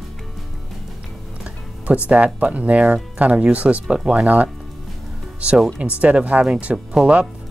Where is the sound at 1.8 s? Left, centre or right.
Right.